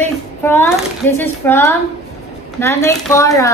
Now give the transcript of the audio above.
This is from Nanay Cora.